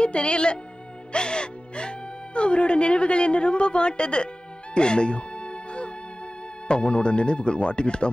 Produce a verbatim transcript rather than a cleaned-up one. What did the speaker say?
தெரியல. அவரோட நினைவுகள் என்ன ரொம்ப வாட்டுது. என்னையும் அவனோட நினைவுகள் வாட்டிக்கிட்டு தான்.